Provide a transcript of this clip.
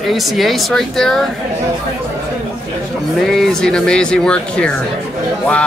AC Ace right there. Amazing, amazing work here. Wow.